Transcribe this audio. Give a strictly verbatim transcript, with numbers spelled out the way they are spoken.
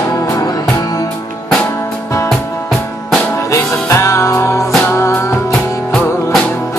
There's a thousand people.